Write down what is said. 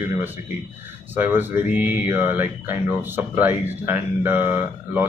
University. So I was very like kind of surprised and lost.